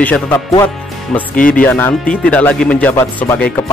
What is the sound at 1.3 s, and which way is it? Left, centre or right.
Speech, left.